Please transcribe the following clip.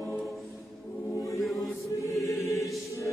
Cuius.